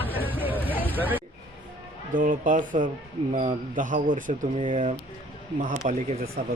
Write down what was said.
जवळपास 10 वर्ष तुम्ही महापालिकेच्या सभा.